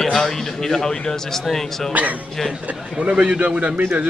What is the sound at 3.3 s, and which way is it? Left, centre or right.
Speech, right.